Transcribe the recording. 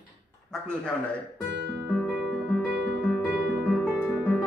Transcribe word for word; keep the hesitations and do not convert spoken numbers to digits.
Lắc lư theo đấy.